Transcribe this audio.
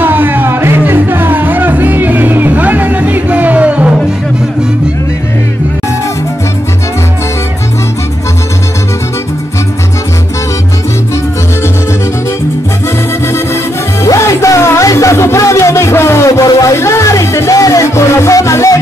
Ahí está, ahora sí, ¡báilale, mijo! Ahí está su premio, mijo, por bailar y tener el corazón alegre.